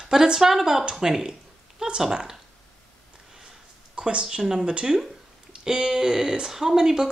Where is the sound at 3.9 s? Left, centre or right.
Right.